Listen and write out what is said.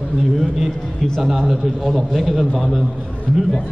In die Höhe geht, gibt es danach natürlich auch noch leckeren, warmen Glühwein.